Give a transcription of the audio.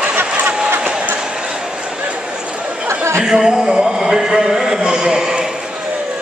You know I know I'm the big brother and the little brother.